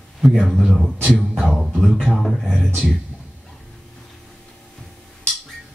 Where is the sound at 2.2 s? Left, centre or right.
Centre.